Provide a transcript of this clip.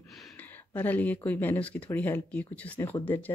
बहरहाल ये कोई मैंने उसकी थोड़ी हेल्प की, कुछ उसने खुद।